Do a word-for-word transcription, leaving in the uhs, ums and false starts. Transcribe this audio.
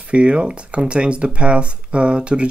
Field contains the path uh, to the